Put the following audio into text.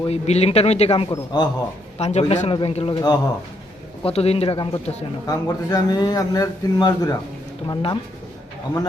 ওই বিল্ডিংটার মধ্যে কাম করো? হ। পাঞ্জাব ন্যাশনাল ব্যাংকের লগে? হ। কতদিন ধরে কাম করতেছো? কাম করতেছি আমি আপনার 3 মাস ধরে। তোমার নাম? আমার।